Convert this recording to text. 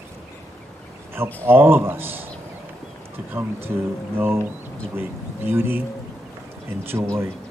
Help all of us to come to know the great beauty and joy.